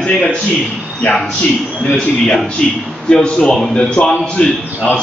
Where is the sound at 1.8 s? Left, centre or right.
Centre.